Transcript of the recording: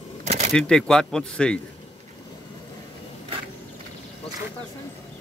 34,6. Pode soltar isso aí.